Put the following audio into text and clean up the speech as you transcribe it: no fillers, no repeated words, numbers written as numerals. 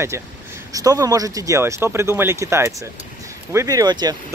Что вы можете делать? Что придумали китайцы? Вы берете